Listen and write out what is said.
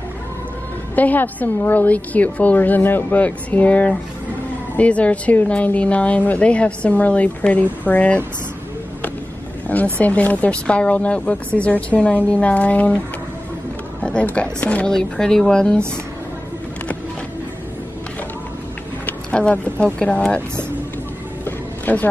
They have some really cute folders and notebooks here. These are $2.99, but they have some really pretty prints. And the same thing with their spiral notebooks. These are $2.99. But they've got some really pretty ones. I love the polka dots. Those are